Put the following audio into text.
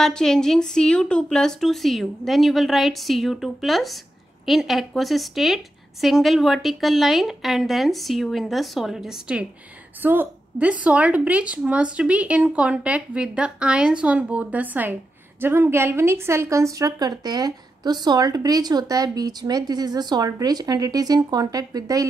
Are changing Cu2 plus to Cu, then you will write Cu2 plus in aqueous state, single vertical line, and then Cu in the solid state. So this salt bridge must be in contact with the ions on both the side. जब हम galvanic cell construct करते हैं तो salt bridge होता है बीच में, this is the salt bridge and it is in contact with the